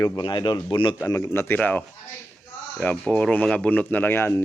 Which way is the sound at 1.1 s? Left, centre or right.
Left.